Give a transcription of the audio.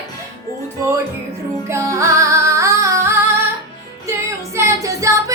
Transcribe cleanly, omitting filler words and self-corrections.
У твоїх руках. Ти у серце.